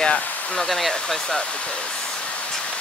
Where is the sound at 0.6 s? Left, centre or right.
Centre.